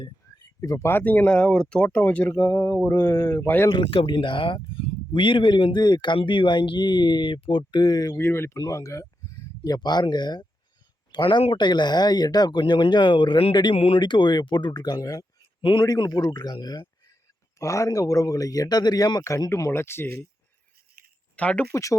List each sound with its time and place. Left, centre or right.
0.6 s speech: left
0.9 s speech: left
3.7 s speech: left
8.1 s speech: left
8.5 s speech: left
9.6 s speech: left
11.1 s speech: left
15.6 s a man's voice: left
16.0 s speech: left
17.6 s speech: left
19.7 s speech: left
21.3 s speech: centre
21.7 s speech: left